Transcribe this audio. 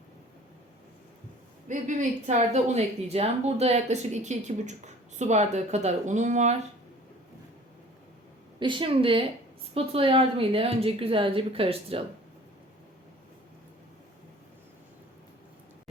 Ve bir miktar da un ekleyeceğim. Burada yaklaşık 2-2,5 su bardağı kadar unum var. Ve şimdi spatula yardımıyla önce güzelce bir karıştıralım.